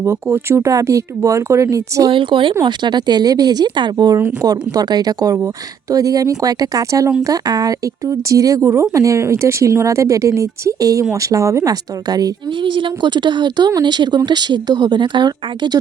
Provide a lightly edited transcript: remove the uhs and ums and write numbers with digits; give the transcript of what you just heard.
কচুটা আমি একটু বয়েল করে নিচ্ছি, বয়েল করে মশলাটা তেলে ভেজে তারপর তরকারিটা করব। তো এদিকে আমি কয়েকটা কাঁচা লঙ্কা আর একটু জিরে গুঁড়ো মানে ওইটা শিলনোড়াতে বেটে নিচ্ছি। এই মশলা হবে মাছ তরকারির। আমি ভেবেছিলাম কচুটা হয়তো মানে সেরকম একটা সেদ্ধ হবে না, কারণ আগে।